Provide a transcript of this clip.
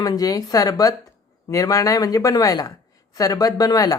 म्हणजे सरबत, निर्माणाय म्हणजे बनवायला, सरबत बनवायला.